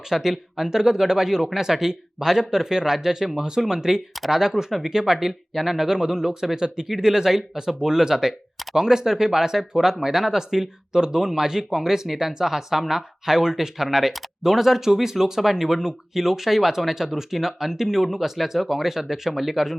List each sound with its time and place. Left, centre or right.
0.1 s speech: centre